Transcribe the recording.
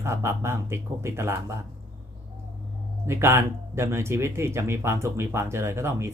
ค่าปรับบ้างติดคุกติดตารางบ้าง ในการดำเนินชีวิตที่จะมีความสุขมีความเจริญก็ต้องมี